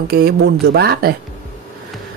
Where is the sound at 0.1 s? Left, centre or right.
Right.